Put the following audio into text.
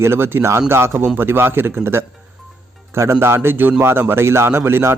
74ஆகவும் பதிவாகியிருக்கின்றது. கடந்த ஆண்டு ஜூன் மாதம் வரையிலான வெளிநாட்டு